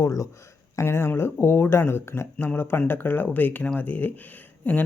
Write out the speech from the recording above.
ഉള്ളൂ. അങ്ങനെ നമ്മൾ ഓടാണ് വെക്കുന്നത്, നമ്മൾ പണ്ടൊക്കെ ഉള്ള ഉപയോഗിക്കുന്ന മാതിരി. ഇങ്ങനെ.